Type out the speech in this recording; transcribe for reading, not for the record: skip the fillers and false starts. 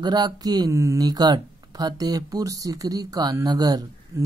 आगरा के निकट फतेहपुर सीकरी का नगर।